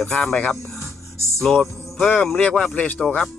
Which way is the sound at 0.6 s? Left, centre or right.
Left.